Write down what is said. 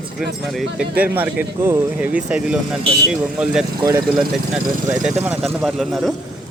Friends, మరి పెబ్బేరు మార్కెట్కు heavy సైజులో ఉన్నటువంటి ఒంగోలు జాతి కోడెదూడలను తెచ్చినటువంటి రైతు అయితే మనకు అందుబాటులో ఉన్నారు.